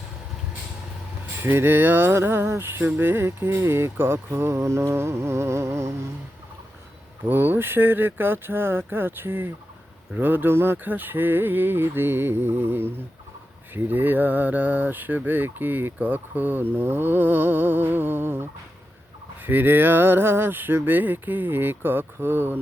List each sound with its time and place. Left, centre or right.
1.4 s speech: right
7.3 s speech: right
13.7 s fowl: right